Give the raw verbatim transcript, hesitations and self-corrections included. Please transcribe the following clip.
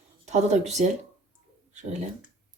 Tadı da güzel. Şöyle.